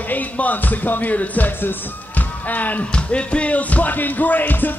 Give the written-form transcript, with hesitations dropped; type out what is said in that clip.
8 months to come here to Texas, and it feels fucking great to